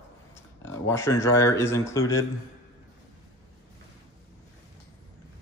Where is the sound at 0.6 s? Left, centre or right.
Centre.